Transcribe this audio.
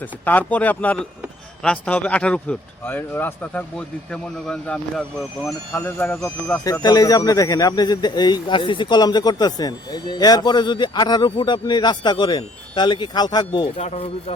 তারপরে আপনার রাস্তা হবে 18 ফুট। হয়, রাস্তা থাকবো ওই দিক থেকে মনে করেন যে আমি রাখবো, মানে খালের জায়গা যতটুকু রাস্তা। তাহলে এই যে আপনি দেখেন, আপনি যে এই আরসিসি কলাম যে করতেছেন, এরপরে যদি 18 ফুট আপনি রাস্তা করেন তাহলে কি খাল থাকবো? এটা 18 ফিট।